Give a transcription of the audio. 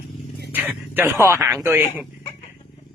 จะล่อหางตัวเอง